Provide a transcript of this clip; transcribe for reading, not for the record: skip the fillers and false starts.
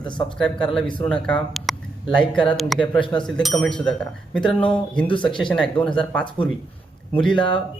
तर सबस्क्राईब करायला विसरू नका, लाईक करा, तुमचे काही प्रश्न असतील तर कमेंटसुद्धा करा. मित्रांनो, हिंदू सक्सेशन ॲक्ट 2005 पूर्वी मुलीला